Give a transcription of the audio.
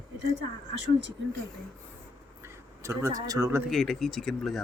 এটা হচ্ছে আসল চিকেনটা, এটাই। ছোটবেলা থেকে এটা কি চিকেন বলে।